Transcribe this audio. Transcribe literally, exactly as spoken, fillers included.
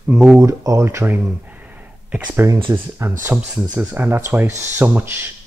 mood-altering experiences and substances, and that's why so much